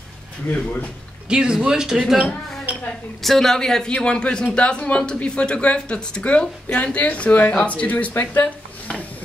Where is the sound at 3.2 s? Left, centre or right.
Centre; by 8.5 s left.